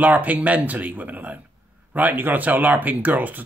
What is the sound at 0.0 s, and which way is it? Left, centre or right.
Speech, right.